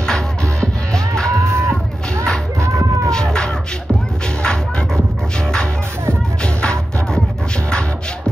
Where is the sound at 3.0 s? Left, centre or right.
Centre.